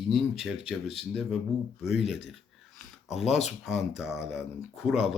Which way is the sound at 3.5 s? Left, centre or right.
Centre.